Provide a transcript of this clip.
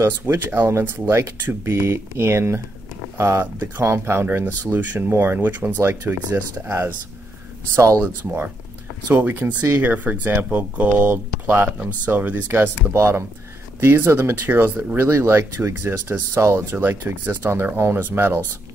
Us which elements like to be in the compound or in the solution more, and which ones like to exist as solids more. So what we can see here, for example, gold, platinum, silver, these guys at the bottom, these are the materials that really like to exist as solids or like to exist on their own as metals.